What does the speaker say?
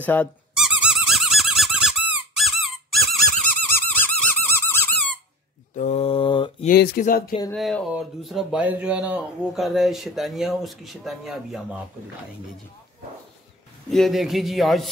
साथ। तो ये इसके साथ खेल रहे हैं और दूसरा बाहर जो है ना वो कर रहा है शैतानियाँ, उसकी शैतानियाँ भी हम आपको दिखाएंगे जी। ये देखिए जी आज।